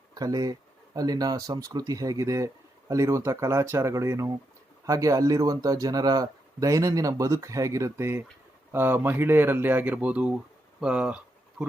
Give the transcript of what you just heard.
ಕಲೆ, ಅಲ್ಲಿನ ಸಂಸ್ಕೃತಿ ಹೇಗಿದೆ, ಅಲ್ಲಿರುವಂಥ ಕಲಾಚಾರಗಳೇನು, ಹಾಗೆ ಅಲ್ಲಿರುವಂಥ ಜನರ ದೈನಂದಿನ ಬದುಕು ಹೇಗಿರುತ್ತೆ, ಮಹಿಳೆಯರಲ್ಲಿ ಆಗಿರ್ಬೋದು.